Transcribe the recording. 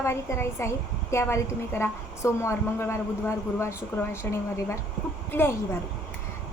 वारी करायचं आहे त्या वारी तुम्ही करा. सोमवार, मंगळवार, बुधवार, गुरुवार, शुक्रवार, शनिवार, रविवार, कुठल्याही वारी.